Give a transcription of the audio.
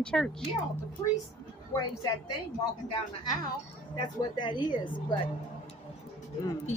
Church. Yeah, the priest waves that thing walking down the aisle. That's what that is. But he